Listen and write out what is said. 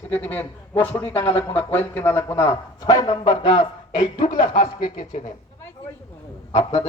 ছিটে দিবেন, মশুরি টাঙা লাগবো না, কয়েল কেনা লাগবো না। 6 নম্বর গাছ, এই দুগলা ঘাসকে কে চেনেন? আপনাদের।